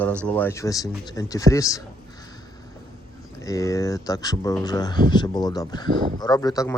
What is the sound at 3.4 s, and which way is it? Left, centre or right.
Speech, centre.